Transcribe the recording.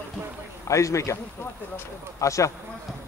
Aici, Mechea. Așa.